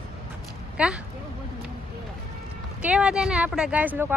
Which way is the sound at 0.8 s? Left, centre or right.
Centre.